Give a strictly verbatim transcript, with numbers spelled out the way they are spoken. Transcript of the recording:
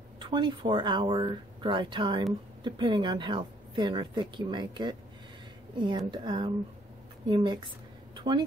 twenty-four hour dry time, depending on how thin or thick you make it. And um, you mix twenty.